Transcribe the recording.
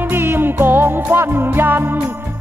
念講婚姻。